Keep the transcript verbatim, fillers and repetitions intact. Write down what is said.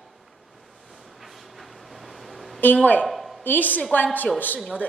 因为一世官九世牛的。